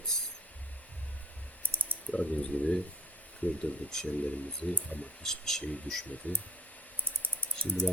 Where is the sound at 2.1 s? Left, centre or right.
Left.